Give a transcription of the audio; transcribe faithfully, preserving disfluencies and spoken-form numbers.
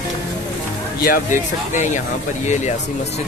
ये आप देख सकते हैं यहाँ पर ये इलियासी मस्जिद।